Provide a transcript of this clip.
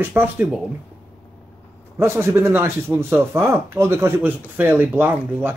Pasty one, that's actually been the nicest one so far. Only because it was fairly bland, with like